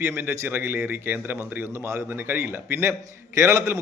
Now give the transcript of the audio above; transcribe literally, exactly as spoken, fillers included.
P എമ്മിന്റെ ചിറകിലേറി കേന്ദ്രമന്ത്രി ഒന്നും ആകുന്നതിന് കഴിയില്ല. പിന്നെ കേരളത്തിൽ.